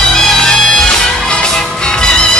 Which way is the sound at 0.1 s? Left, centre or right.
Centre.